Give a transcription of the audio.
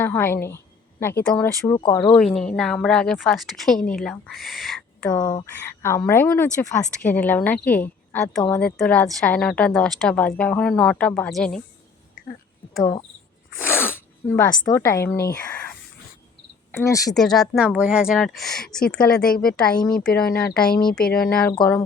হয়নি? নাকি তোমরা শুরু করোই নি? না আমরা আগে ফার্স্ট খেয়ে নিলাম? তো আমরাই মনে হচ্ছে ফার্স্ট খেয়ে নিলাম নাকি? আর তোমাদের তো রাত 9:30 10টা বাজবে, এখনও 9টা বাজেনি, তো বাজতেও টাইম নেই। শীতের রাত না বোঝা যায় না, শীতকালে দেখবে টাইমই পেরোয় না, টাইমই পেরোয় না। আর গরম।